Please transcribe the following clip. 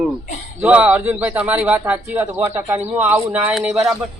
જો અર્જુનભાઈ, તમારી વાત સાચી વાત 100 ટકાની. હું આવું ના નહીં, બરાબર.